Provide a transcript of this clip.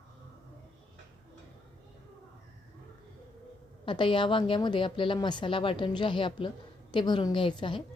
आता या वांग्यामध्ये आपल्याला मसाला वाटण जे आहे आपलं ते भरून घ्यायचं आहे.